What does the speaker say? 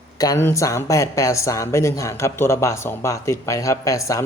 กัน 3883 ไป1หางครับตัวละบาท 2 บาทติดไปครับ83